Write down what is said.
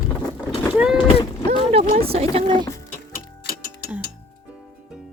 เออดอกไม้สวยจังเลย